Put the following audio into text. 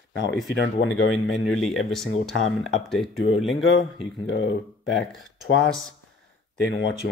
Now, if you don't want to go in manually every single time and update Duolingo, you can go back twice. Then what you